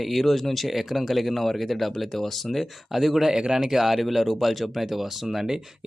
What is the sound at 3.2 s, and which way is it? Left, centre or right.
Speech, right.